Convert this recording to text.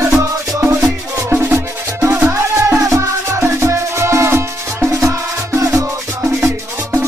Los olivos, no darle la mano al enfermo, al los amigos.